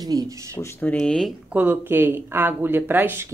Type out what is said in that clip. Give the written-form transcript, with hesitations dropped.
Vídeos. Costurei, coloquei a agulha para a esquerda.